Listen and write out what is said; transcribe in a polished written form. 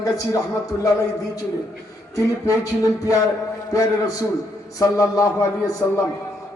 গাছি রহমতুল্লাহ দিয়েছিলেন, তিনি পেয়েছিলেন পেয়ারে রসুল সাল্লাল্লাহু আলাইহি সাল্লাম।